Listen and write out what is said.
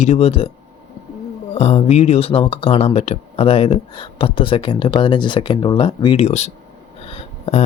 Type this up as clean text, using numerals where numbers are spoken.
20 videos നമുക്ക് കാണാൻ പറ്റും. അതായത് 10 സെക്കൻഡ് 15 സെക്കൻഡുള്ള വീഡിയോസ്.